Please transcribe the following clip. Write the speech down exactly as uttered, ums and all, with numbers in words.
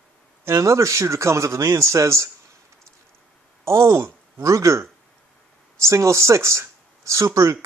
And another shooter comes up to me and says, "Oh, Ruger, single six, super.